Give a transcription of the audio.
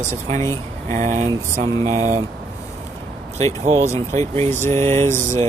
LS20 and some plate holes and plate raises.